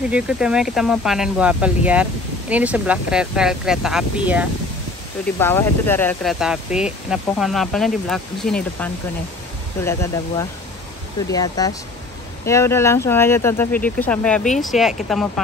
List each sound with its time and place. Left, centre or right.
0.1 s speech: centre
5.4 s speech: centre
6.4 s speech: centre